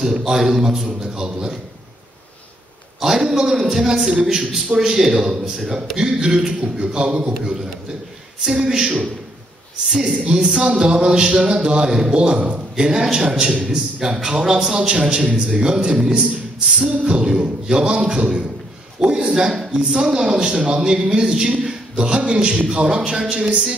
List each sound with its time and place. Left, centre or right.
0.0 s a man's voice: centre
3.0 s a man's voice: centre
8.5 s a man's voice: centre
10.6 s a man's voice: right
18.9 s a sound: right
19.9 s a man's voice: centre